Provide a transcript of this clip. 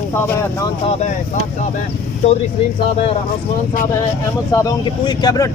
साहब है, अदनान साहब हैं, इखलाक साहब हैं, चौधरी सलीम साहब हैं, राणा उस्मान साहब हैं, अहमद साहब हैं, उनकी पूरी कैबिनेट।